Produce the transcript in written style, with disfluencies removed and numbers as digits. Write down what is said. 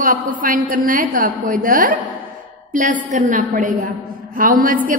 आपको फाइंड करना है तो आपको इधर प्लस करना पड़ेगा। How much के।